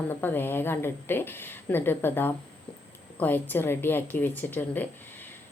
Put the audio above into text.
വന്നപ്പോൾ വേഗം ഇട്ട് എന്നിട്ട് ഇപ്പോൾ ഇതാ കുഴച്ച് റെഡിയാക്കി വെച്ചിട്ടുണ്ട്.